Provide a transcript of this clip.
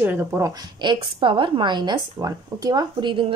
எழுத போகிறோம்? X power minus 1. ஓகேவா? புரியுதுங்களா?